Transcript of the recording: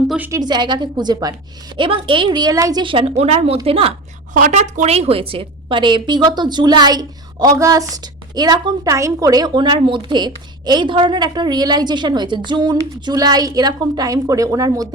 সন্তুষ্টির জায়গাকে খুঁজে পান। এবং এই রিয়েলাইজেশন ওনার মধ্যে না হঠাৎ করেই হয়েছে, মানে বিগত জুলাই অগাস্ট এরকম টাইম করে ওনার মধ্যে এই ধরনের একটা রিয়েলাইজেশন হয়েছে। জুন জুলাই এরকম টাইম করে ওনার মধ্যে।